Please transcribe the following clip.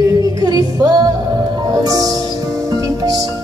Κρυφά μας χτύπησε.